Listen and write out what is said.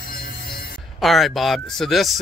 All right, Bob. So this